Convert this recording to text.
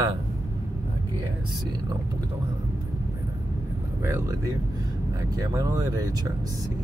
Aquí es, sí, no, un poquito más adelante. Mira, en la Belvedere, aquí a mano derecha, sí.